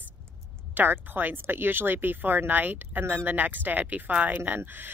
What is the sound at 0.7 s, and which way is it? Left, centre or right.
Speech, right.